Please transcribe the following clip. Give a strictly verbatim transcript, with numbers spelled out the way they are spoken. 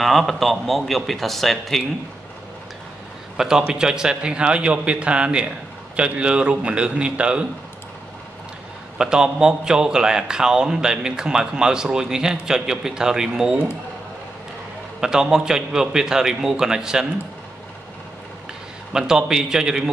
បន្ទាប់មកយកពាក្យថា setting។ បន្ទាប់ពីចុច setting ហើយយកពាក្យថានេះចុចលើរូបមនុស្សនេះទៅបន្ទាប់មកចូលកន្លែង account ដែលមានខ្មៅខ្មៅស្រួចនេះចុចយកពាក្យថា remove។ បន្ទាប់មកចុចយកពាក្យថា remove connection។ បន្ទាប់ពីចុច remove។